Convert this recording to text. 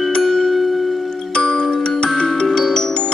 (no speech)